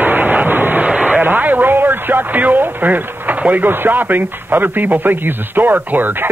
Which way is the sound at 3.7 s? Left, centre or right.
Right.